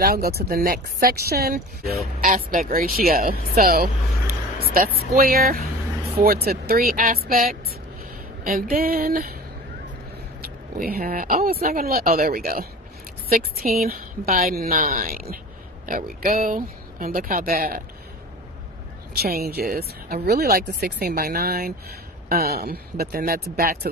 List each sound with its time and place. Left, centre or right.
0.0 s speech: right
5.1 s speech: right
10.4 s a woman's voice: right
19.1 s speech: right